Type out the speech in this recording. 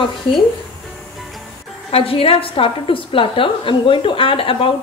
Of hing. Our jeera have started to splutter. I'm going to add about